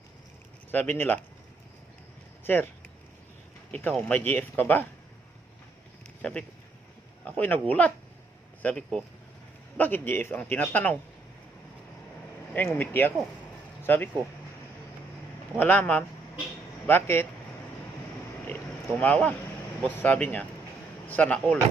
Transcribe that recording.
Sabi nila, "Sir, ikaw may GF ka ba?" Sabi ko, ako'y nagulat. Sabi ko, "Bakit GF ang tinatanong?" Eh, ngumiti ako. Sabi ko, "Wala, ma'am. Bakit?" Eh, tumawa. Boss, sabi niya, "Sana all."